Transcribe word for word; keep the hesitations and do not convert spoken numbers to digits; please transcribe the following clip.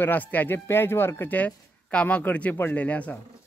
रस्त्याचे पॅच वर्कचे कामां करची पडलेलीं आसा.